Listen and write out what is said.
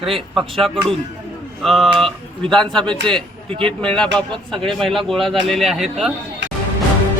ठाकरे पक्षाकडून विधानसभेचे तिकीट मिळण्याबाबत सगळे महिला गोळा झालेले आहेत.